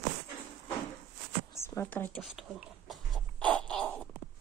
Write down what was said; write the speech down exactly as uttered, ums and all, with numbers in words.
Смотрите, что у меня.